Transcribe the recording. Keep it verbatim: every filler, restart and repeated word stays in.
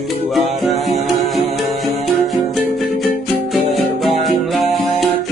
Juara. Terbanglah.